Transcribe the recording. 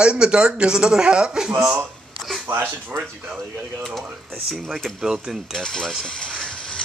In the darkness and nothing happens. Well, it's splashing towards you, Tyler. You gotta get out of the water. That seemed like a built-in death lesson.